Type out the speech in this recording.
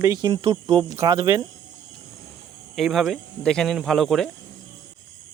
কিন্তু টোপ গাঁথবেন, এইভাবে দেখে নিন ভালো করে।